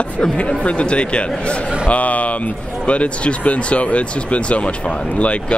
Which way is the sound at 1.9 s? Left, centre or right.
Left.